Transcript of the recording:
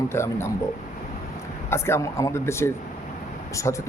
আমি নামবো। আজকে আমাদের দেশের সচেতন।